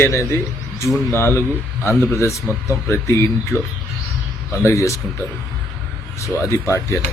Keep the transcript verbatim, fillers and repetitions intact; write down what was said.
అనేది జూన్ నాలుగు ఆంధ్రప్రదేశ్ మొత్తం ప్రతి ఇంట్లో పండగ చేసుకుంటారు. సో అది పార్టీ అనేది.